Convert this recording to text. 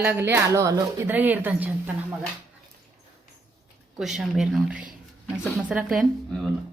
ಆಗಲಿ hello hello ಇದ್ರಾಗೆ ಇರ್ತಾನೆ ಚಂತ ಮಗ. ಕೋಶಂಬೀರ್ ನೋಡ್ರಿ. ನಾನು ಸ್ವಲ್ಪ ಮೊಸರು ಹಾಕ್ಲೇನು? ಇವಲ್ಲ.